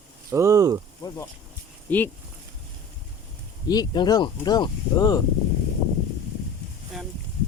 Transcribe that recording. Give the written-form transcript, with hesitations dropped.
เออ เบิดบ่ อีก อีก เทิงๆ เทิงๆ เออ แม่น